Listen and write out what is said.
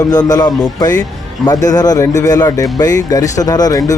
930, మధ్య ధర 2070, గరిష్ట ధర రెండు.